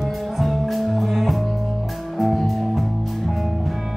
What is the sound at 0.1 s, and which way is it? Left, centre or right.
Music, centre.